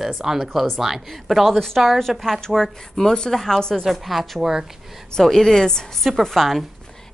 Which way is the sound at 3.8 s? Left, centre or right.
Centre.